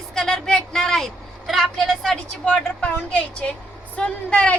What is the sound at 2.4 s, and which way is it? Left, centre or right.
A woman's voice, left.